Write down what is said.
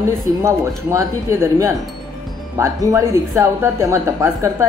સીમમાં વોચમાં હતી. તે દરમિયાન બાતમીવાળી રિક્ષા આવતા તેમાં તપાસ કરતા.